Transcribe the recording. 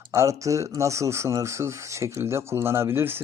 Artı nasıl sınırsız şekilde kullanabilirsiniz.